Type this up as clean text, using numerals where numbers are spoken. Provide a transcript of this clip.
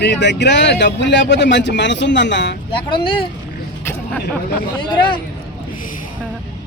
నీ దగ్గర డబ్బులు లేకపోతే మంచి మనసు ఉందన్న. ఎక్కడుంది? దగ్గర?